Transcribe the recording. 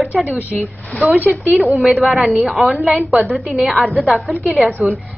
शेवटच्या दिवशी 203 उमेदवारांनी ऑनलाईन पद्धतीने अर्ज दाखल केले असून.